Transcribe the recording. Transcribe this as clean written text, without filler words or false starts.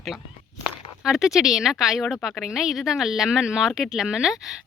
அடுத்த செடி என்ன காயோடு பார்க்குறீங்கன்னா இதுதாங்க lemon, market lemon.